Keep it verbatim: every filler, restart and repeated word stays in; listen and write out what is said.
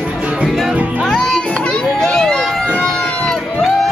All right.